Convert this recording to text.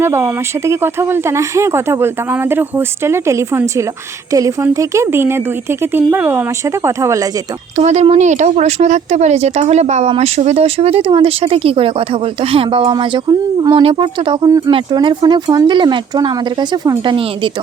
বাবা মার সাথে কি কথা বলতে না? হ্যাঁ, কথা বলতাম। আমাদের হোস্টেলে টেলিফোন ছিল, টেলিফোন থেকে দিনে 2 থেকে 3 বার বাবা মার সাথে কথা বলা যেত। তোমাদের মনে এটাও প্রশ্ন থাকতে পারে যে তাহলে বাবা মার সুবিধা অসুবিধা তোমাদের সাথে কী করে কথা বলতো? হ্যাঁ, বাবা মা যখন মনে পড়তো তখন ম্যাট্রনের ফোনে ফোন দিলে ম্যাট্রন আমাদের কাছে ফোনটা নিয়ে দিত।